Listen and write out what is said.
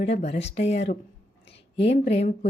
Burst అయ్యారు. ఏం ప్రేమ.